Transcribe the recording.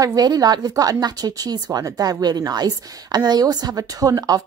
I really like. They've got a nacho cheese one. They're really nice. And then they also have a ton of